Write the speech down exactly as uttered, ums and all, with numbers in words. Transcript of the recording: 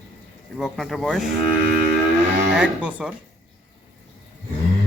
এই বকনাটার বয়স এক বছর।